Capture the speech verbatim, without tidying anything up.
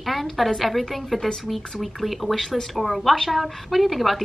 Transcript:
And that is everything for this week's weekly wish list or washout. What do you think about these?